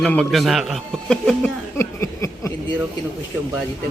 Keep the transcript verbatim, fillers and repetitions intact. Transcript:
Ng magnanakaw. Yun nga. Hindi raw kinukwestiyon budget.